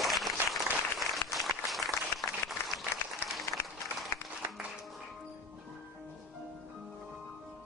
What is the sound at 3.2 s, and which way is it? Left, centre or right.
Applause, left.